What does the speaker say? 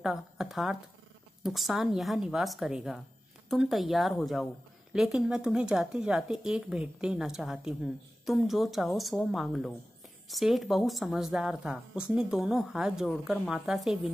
अर्थात नुकसान यहाँ निवास करेगा। तुम तैयार हो जाओ, लेकिन मैं तुम्हें जाते जाते एक भेंट देना चाहती हूँ। तुम जो चाहो सो मांग लो। सेठ बहुत समझदार था। उसने दोनों हाथ जोड़कर माता से।